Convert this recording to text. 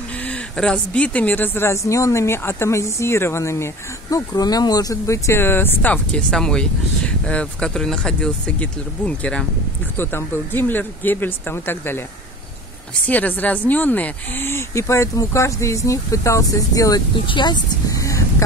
Разбитыми, разразненными, атомизированными. Ну, кроме, может быть, ставки самой, в которой находился Гитлер, бункера. И кто там был, Гиммлер, Геббельс там и так далее. Все разразненные, и поэтому каждый из них пытался сделать ту часть,